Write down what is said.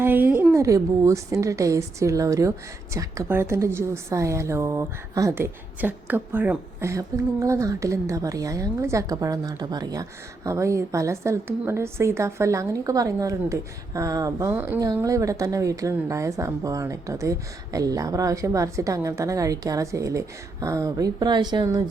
ഇന്നൊരു ബൂസ്റ്റിന്റെ ടേസ്റ്റുള്ള ഒരു ചക്കപ്പഴത്തിന്റെ ജ്യൂസായാലോ? അതെ, ചക്കപ്പഴം. അപ്പം നിങ്ങളെ നാട്ടിലെന്താ പറയുക? ഞങ്ങൾ ചക്കപ്പഴം എന്നാട്ടോ പറയുക. അപ്പോൾ ഈ പല സ്ഥലത്തും ഒരു സീതാഫൽ അങ്ങനെയൊക്കെ പറയുന്നവരുണ്ട്. അപ്പോൾ ഞങ്ങളിവിടെ തന്നെ വീട്ടിലുണ്ടായ സംഭവമാണ് കേട്ടോ അത്. എല്ലാ പ്രാവശ്യം പറിച്ചിട്ട് അങ്ങനെ തന്നെ കഴിക്കാറാണ് ചെയ്യൽ. അപ്പോൾ ഈ പ്രാവശ്യം ഒന്ന്